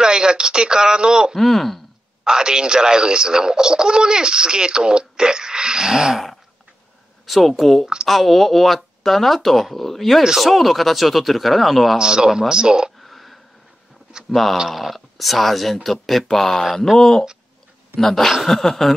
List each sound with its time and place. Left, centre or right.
0.0 s speech: centre
1.3 s speech: centre
2.2 s speech: centre
7.2 s speech: centre
12.0 s a man's voice: centre
13.0 s a sound: centre
14.3 s speech: centre